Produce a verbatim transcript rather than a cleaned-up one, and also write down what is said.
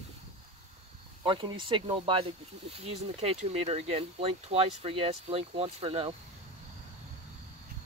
Or can you signal by the using the K two meter again? Blink twice for yes, blink once for no.